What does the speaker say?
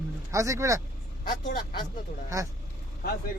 हस एक वेळा. हात थोडा, हस ना थोडा. हस.